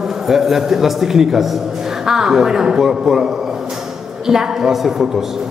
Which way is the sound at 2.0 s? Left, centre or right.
Centre.